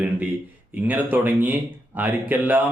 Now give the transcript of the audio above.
വേണ്ടി, ഇങ്ങനെ തുടങ്ങി ആർക്കെല്ലാം.